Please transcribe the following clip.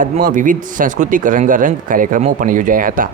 બાદમાં વિવિધ સાંસ્કૃતિક રંગારંગ કાર્યક્રમો પણ યોજાયા હતા.